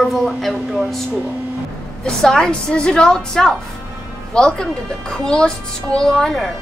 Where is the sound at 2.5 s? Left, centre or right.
Centre.